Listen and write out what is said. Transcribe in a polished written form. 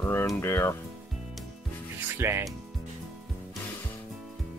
Reindeer. Sleigh.